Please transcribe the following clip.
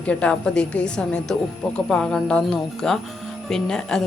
കേട്ടോ. അപ്പോൾ ഇതൊക്കെ ഈ സമയത്ത് ഉപ്പൊക്കെ പാകണ്ടെന്ന് നോക്കുക. പിന്നെ അത്.